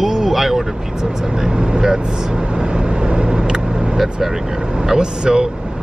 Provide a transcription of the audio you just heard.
Ooh, I ordered pizza on Sunday. That's very good. I was so